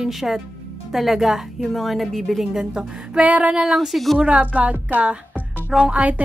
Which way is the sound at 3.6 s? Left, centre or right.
Centre.